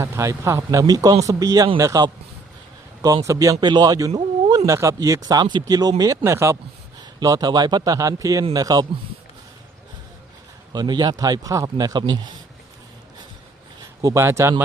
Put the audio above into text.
ถ่ายภาพนะมีกองเสบียงนะครับ กองเสบียงไปรออยู่นู้นนะครับ อีก 30 กิโลเมตรนะครับ รอถวายภัตตาหารเพลนะครับ ขออนุญาตถ่ายภาพนะครับนี่ ครูบาอาจารย์มา